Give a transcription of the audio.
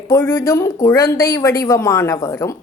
எப்பொழுதும் குழந்தை வடிவமானவரும்.